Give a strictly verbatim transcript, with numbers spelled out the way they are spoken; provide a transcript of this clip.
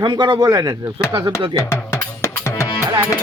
ઠમકરો બોલે ને ચોખ્ખા શબ્દો કે. હાલ આગળ.